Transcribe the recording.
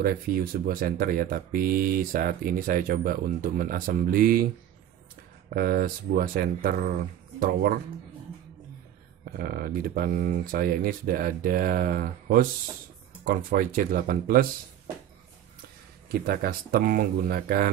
Review sebuah senter ya, tapi saat ini saya coba untuk menassembly sebuah senter thrower. Di depan saya ini sudah ada host Convoy C8 Plus. Kita custom menggunakan